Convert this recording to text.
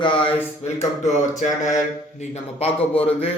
Guys, welcome to our channel. இன்னைக்கு நம்ம பார்க்க போகிறது